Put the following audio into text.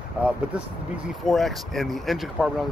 But this is the BZ4X, and the engine compartment on